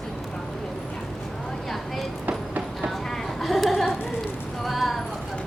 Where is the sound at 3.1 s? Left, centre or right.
Centre.